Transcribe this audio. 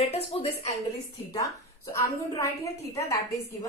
Let us suppose this angle is theta. So I'm going to write here theta, that is given.